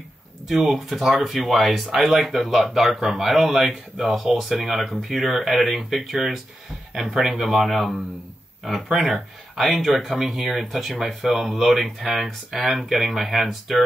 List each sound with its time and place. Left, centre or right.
0.5 s speech: centre
7.2 s speech: centre
9.6 s speech: centre